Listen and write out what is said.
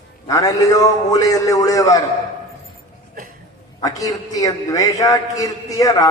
ನಾನೆಲ್ಲಿಯೋ ಮೂಲೆಯಲ್ಲಿ ಉಳಿಯಬಾರದು. ಅಕೀರ್ತಿಯ ದ್ವೇಷ, ಕೀರ್ತಿಯ ರಾಗ.